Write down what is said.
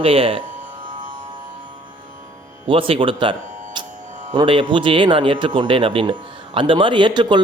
ஓசை கொடுத்தார், உன்னுடைய பூஜையை நான் ஏற்றுக்கொண்டேன் அப்படின்னு. அந்த மாதிரி.